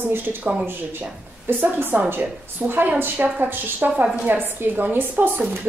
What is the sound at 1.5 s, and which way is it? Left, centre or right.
A woman's voice, right.